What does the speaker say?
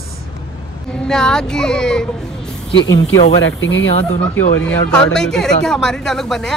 नागिन। ये इनकी ओवर एक्टिंग है, यहाँ दोनों की हो रही है। और हम भाई कह रहे हैं कि हमारे डायलॉग बने हैं।